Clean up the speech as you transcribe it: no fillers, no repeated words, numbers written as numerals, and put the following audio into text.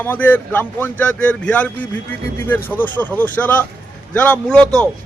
আমাদের গ্রাম পঞ্চায়েতের ভিআরপি ভিপিটি টিমের সদস্য সদস্যরা, যারা মূলত